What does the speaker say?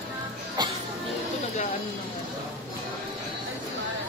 Ito nag-aano na.